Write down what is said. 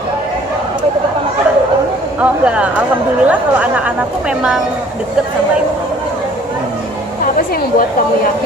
Apa itu pertama kali bertemu? Oh enggak, alhamdulillah kalau anak-anakku memang deket sama Ibnu. Apa sih yang membuat kamu yakin?